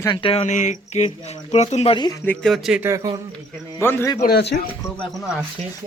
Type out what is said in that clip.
এখানটায় অনেক পুরাতন বাড়ি দেখতে পাচ্ছি, এটা এখন বন্ধ হয়ে পড়ে আছে। খুব এখনো আছে।